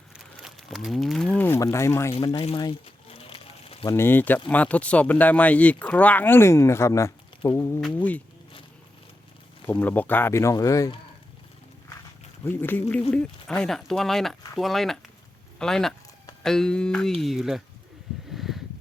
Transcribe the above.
บันไดใหม่บันไดใหม่ วันนี้จะมาทดสอบบันไดใหม่อีกครั้งหนึ่งนะครับนะโอ้ย ผมระบอกกล้าพี่น้องเอ้ย เฮ้ยวิลิวิลิวิลิอะไรนะตัวอะไรนะตัวอะไรนะ อะไรนะเอ้ยเลย